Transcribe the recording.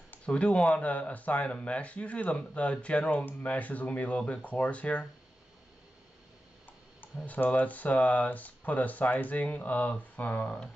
So we do want to assign a mesh. Usually the general mesh is going to be a little bit coarse here. So let's put a sizing of